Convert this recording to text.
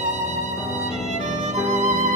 (no speech)